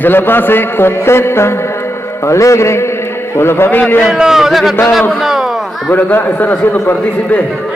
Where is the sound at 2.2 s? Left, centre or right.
Left.